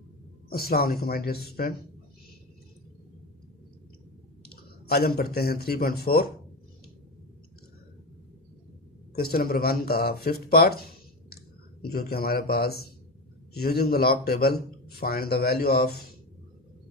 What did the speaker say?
अस्सलाम वालेकुम my dear student, आज हम पढ़ते हैं 3.4 क्वेश्चन नंबर 1 का फिफ्थ पार्ट, जो कि हमारे पास using the log table find the value of।